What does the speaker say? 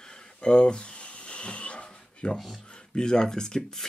Ja, wie gesagt, es gibt